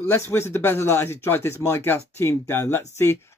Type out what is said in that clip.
Let's wish him the best of luck as he drives this Monegasque team down. Let's see